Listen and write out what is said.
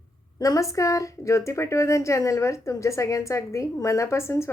नमस्कार, ज्योती पटवर्धन चॅनलवर तुमच्या सगळ्यांचं अगदी मनापासून स्वागत.